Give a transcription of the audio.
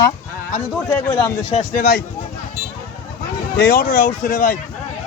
আমি দূর থেকে কইলাম যে শেষ রে ভাই, এই অটোটা উঠছে রে ভাই।